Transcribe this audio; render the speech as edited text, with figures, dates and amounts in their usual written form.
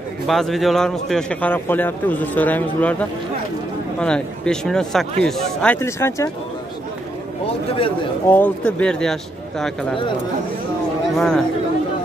Ba'zi videolarimiz quyoshga qarab qolyapti, uzr so'raymiz bulardan. Mana 5 million 800. Aytilish qancha? 6 berdi. 6 berdi yoshda akalar. Mana.